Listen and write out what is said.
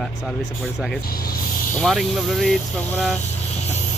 Sa always support sa akin. Kumaring Lovely Rich, pamura.